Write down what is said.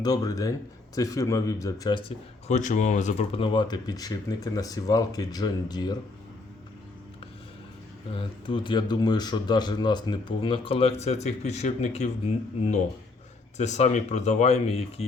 Добрий день, це фірма VIP Запчасті. Хочу вам запропонувати підшипники на сівалки John Deere. Тут я думаю, що навіть у нас не повна колекція цих підшипників, но це самі продаваємі, які.